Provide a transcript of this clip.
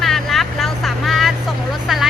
มารับเราสามารถส่งรถสไล